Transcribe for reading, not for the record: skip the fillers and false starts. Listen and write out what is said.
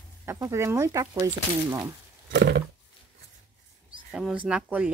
Dá pra fazer muita coisa com limão. Estamos na colheita.